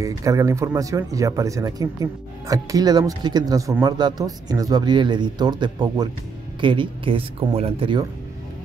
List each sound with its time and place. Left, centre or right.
0.0 s speech: centre